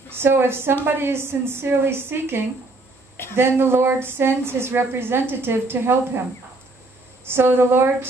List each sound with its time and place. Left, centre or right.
0.1 s a woman's voice: right
7.2 s a woman's voice: right